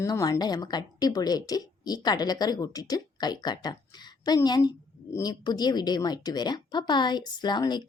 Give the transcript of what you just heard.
ഒന്നും വേണ്ട, നമുക്ക് അടിപൊളിയായിട്ട് ഈ കടലക്കറി കൂട്ടിയിട്ട് കഴിക്കാം കേട്ടോ. അപ്പം ഞാൻ ഇനി പുതിയ വീഡിയോയുമായിട്ട് വരാം. ബൈ. അസ്സലാമു അലൈക്കും.